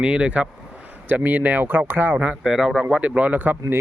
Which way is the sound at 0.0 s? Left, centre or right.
Centre.